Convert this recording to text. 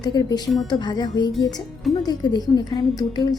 অর্ধেকের বেশি মতো ভাজা হয়ে গিয়েছে। অন্যদিকে দেখুন, এখানে আমি 2 টেবিল